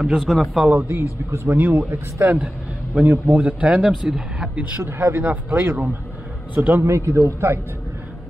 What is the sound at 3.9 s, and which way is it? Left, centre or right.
Speech, centre.